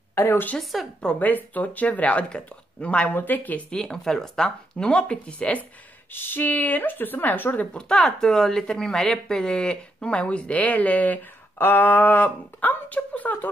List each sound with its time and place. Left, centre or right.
0.1 s speech: left
0.6 s speech: centre
1.2 s speech: left
3.2 s speech: left
3.7 s speech: centre
6.1 s speech: left
7.7 s speech: centre; by 11.1 s left
11.5 s speech: left